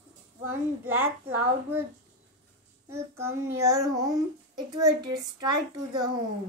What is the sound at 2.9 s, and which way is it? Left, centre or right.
A child's voice, centre.